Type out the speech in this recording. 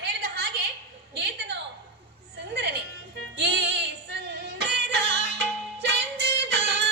ಹೇಳಿದ ಹಾಗೆ ಈತನು ಸುಂದರನೇ. ಈ ಸುಂದರ ಚಂದದ.